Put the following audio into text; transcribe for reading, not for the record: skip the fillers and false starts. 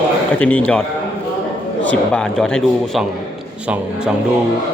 ก็จะมีหยอด 10 บาทหยอดให้ดูส่องดู